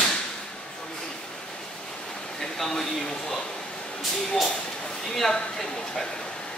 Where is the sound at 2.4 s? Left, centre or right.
Centre.